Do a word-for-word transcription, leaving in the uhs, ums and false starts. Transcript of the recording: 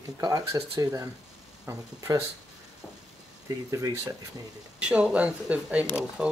We've got access to them and we can press the, the reset if needed. Short length of eight mil hose.